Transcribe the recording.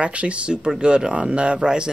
Actually super good on the Verizon.